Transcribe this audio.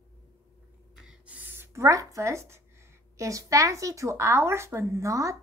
Breakfast is fancy to ours, but not